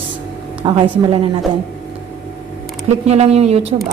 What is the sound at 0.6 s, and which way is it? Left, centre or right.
Speech, right.